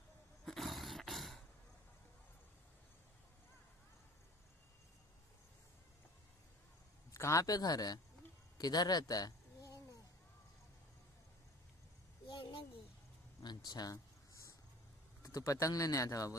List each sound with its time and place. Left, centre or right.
0.5 s dog: centre
7.2 s speech: left
12.3 s a sound: left
13.4 s speech: left
15.2 s speech: left